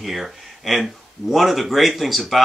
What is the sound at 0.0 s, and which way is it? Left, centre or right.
Speech, centre.